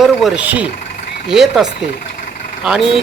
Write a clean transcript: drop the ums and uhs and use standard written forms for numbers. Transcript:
दरवर्षी येत असते आणि.